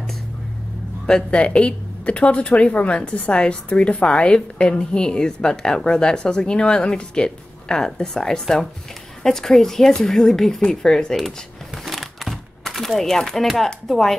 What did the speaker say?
But the 12 to 24 months is size 3 to 5, and he is about to outgrow that. So I was like, you know what, let me just get the size. So that's crazy. He has really big feet for his age. But yeah, and I got the white.